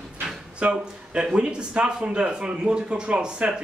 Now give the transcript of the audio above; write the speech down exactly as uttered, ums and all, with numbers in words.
So uh, we need to start from the, from the multicultural setting.